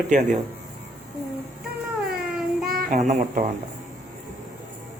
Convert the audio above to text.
കിട്ടിയാൽ മതിയോ? ആ, എന്നാ മുട്ട വേണ്ട.